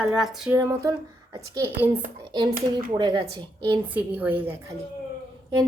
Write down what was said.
কাল রাত্রির মতন আজকে এমসিবি পড়ে গেছে, এনসিবি হয়ে যায় খালি।